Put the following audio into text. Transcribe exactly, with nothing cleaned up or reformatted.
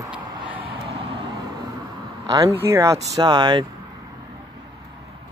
I'm here outside.